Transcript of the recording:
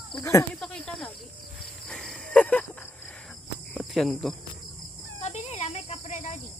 Huwag akong ipakita lagi. Ba't yan to? Sabi nila may kapre daw dito.